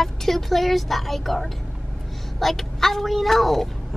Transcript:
Have two players that I guard. Like, I don't even know.